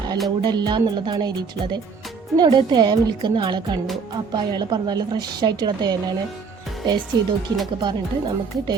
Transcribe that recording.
Allowed അല്ല എന്നുള്ളതാണ് എഴുതിയിട്ടുള്ളത്. പിന്നെ അവിടെ തേൻ വിൽക്കുന്ന ആളെ കണ്ടു. അപ്പോൾ അയാൾ പറഞ്ഞ നല്ല ഫ്രഷ് ആയിട്ടുള്ള തേനാണ്, ടേസ്റ്റ് ചെയ്ത് നോക്കി എന്നൊക്കെ പറഞ്ഞിട്ട് നമുക്ക്.